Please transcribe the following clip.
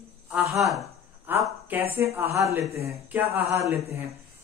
आहार, आप कैसे आहार लेते हैं, क्या आहार लेते हैं।